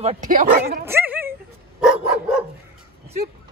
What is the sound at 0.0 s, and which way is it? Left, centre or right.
Speech, right.